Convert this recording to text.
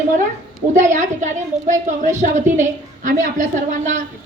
म्हणून उद्या या ठिकाणी मुंबई काँग्रेसच्या वतीने आम्ही आपल्या सर्वांना.